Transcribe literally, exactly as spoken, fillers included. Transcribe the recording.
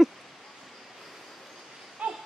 Oh.